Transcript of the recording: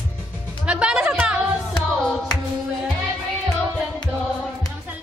Nagbana sa tao. Soul through every open door.